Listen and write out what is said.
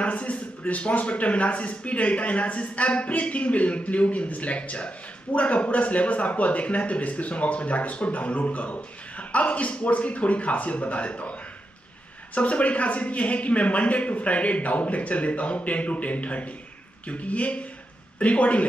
Analysis, response spectrum analysis, P delta analysis, everything will include in this lecture. पूरा का पूरा syllabus आपको देखना है तो डिस्क्रिप्शन बॉक्स में जाकर इसको डाउनलोड करो। अब इस कोर्स की थोड़ी खासियत बता देता हूं। सबसे बड़ी खासियत यह है कि मैं Monday to Friday doubt lecture लेता हूं 10 to 10:30, क्योंकि ये रिकॉर्डिंग।